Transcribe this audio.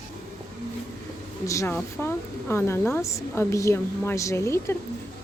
Джафа, ананас, об'єм майже літр.